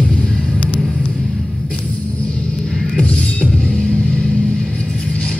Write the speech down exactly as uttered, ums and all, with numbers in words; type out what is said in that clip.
(no speech)